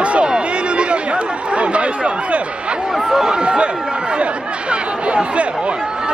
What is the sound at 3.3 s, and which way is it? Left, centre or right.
Speech, right.